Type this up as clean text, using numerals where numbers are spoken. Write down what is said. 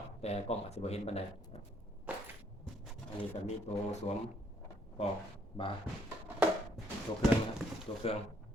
แต่กล้องอาจจะบ่เห็นปานใด อันนี้ก็มีตัวสวม ปอกบา ตัวเครื่องนะครับตัวเครื่อง